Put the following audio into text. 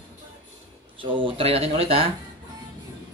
So, try natin ulit ha.